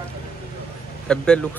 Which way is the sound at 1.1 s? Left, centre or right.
Centre.